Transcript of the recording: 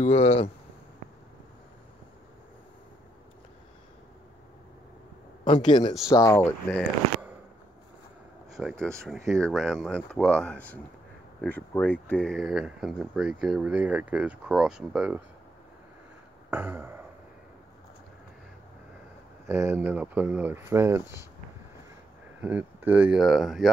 I'm getting it solid now. It's like this one here ran lengthwise, and there's a break there, and then break over there. It goes across them both. And then I'll put another fence. The